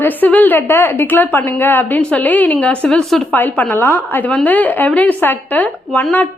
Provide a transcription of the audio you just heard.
Civil டெட்டை declare பண்ணுங்க அப்படின்னு சொல்லி நீங்கள் civil suit file பண்ணலாம். அது வந்து எவிடன்ஸ் ஆக்ட் 1.